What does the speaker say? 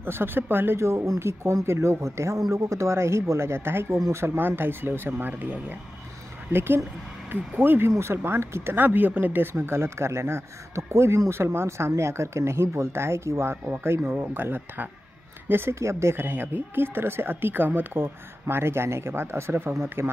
सबसे पहले जो उनकी कौम के लोग होते हैं उन लोगों के द्वारा यही बोला जाता है कि वो मुसलमान था इसलिए उसे मार दिया गया। लेकिन कोई भी मुसलमान कितना भी अपने देश में गलत कर लेना, तो कोई भी मुसलमान सामने आकर के नहीं बोलता है कि वाकई में वो गलत था। जैसे कि आप देख रहे हैं अभी किस तरह से अतीक अहमद को मारे जाने के बाद, अशरफ अहमद के।